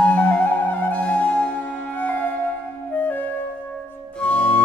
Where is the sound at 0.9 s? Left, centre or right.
Left.